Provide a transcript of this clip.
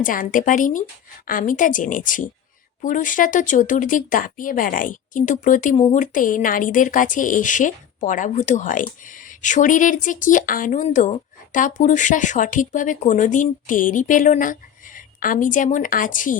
জানতে পারিনি, আমি তা জেনেছি। পুরুষরা তো চতুর্দিক দাপিয়ে বেড়ায়, কিন্তু প্রতি মুহূর্তে নারীদের কাছে এসে পরাভূত হয়। শরীরের যে কী আনন্দ তা পুরুষরা সঠিকভাবে কোনো দিন টেরই পেল না। আমি যেমন আছি।